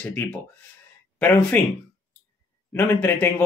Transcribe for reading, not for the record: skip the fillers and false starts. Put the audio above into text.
Tipo. Pero en fin, no me entretengo.